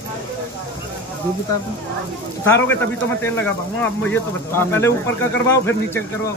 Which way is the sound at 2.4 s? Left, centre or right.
Centre.